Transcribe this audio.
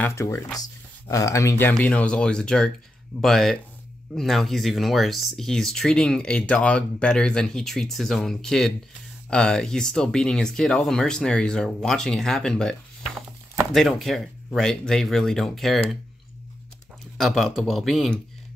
Afterwards. I mean, Gambino is always a jerk, but now he's even worse. He's treating a dog better than he treats his own kid. He's still beating his kid. All the mercenaries are watching it happen, but they don't care, right? They really don't care about the well-being.